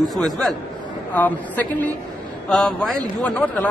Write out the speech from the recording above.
Do so as well. Secondly, while you are not allowed